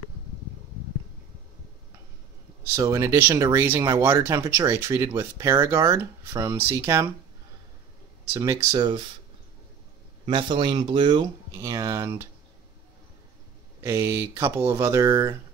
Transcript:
So in addition to raising my water temperature, I treated with Paragard from Seachem. It's a mix of methylene blue and a couple of other